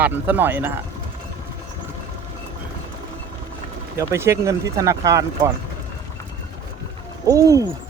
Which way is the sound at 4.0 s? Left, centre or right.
Centre.